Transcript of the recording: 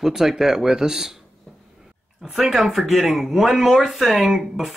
We'll take that with us. I think I'm forgetting one more thing before.